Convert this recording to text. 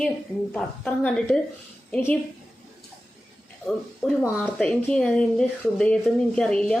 പത്രം കണ്ടിട്ട് എനിക്ക് ഒരു വാർത്ത, എനിക്ക് എന്റെ ഹൃദയത്തിൽ നിന്ന് എനിക്കറിയില്ല.